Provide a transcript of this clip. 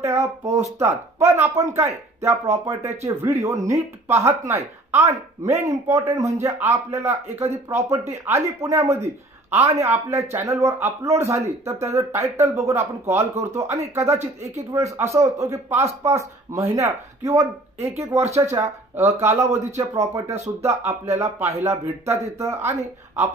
पोहोचतात, पण आपण काय त्या प्रॉपर्टीचे व्हिडिओ नीट पाहत नाही. आणि मेन इम्पॉर्टंट म्हणजे आपल्याला एखादी प्रॉपर्टी आली पुण्यामध्ये आणि आपल्या चॅनलवर अपलोड झाली तर त्याचं टायटल बघून आपण कॉल करतो आणि कदाचित एक एक वेळेस असं होतं की 5-5 महिन्या किंवा एक एक वर्षाच्या कालावधीच्या प्रॉपर्ट्या सुद्धा आपल्याला पाहायला भेटतात इथं आणि.